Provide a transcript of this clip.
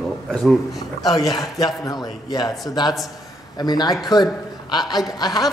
Isn't? Oh yeah, definitely. Yeah. So that's, I mean, I have.